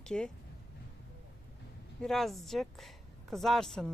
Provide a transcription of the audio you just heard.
Ki birazcık kızarsın.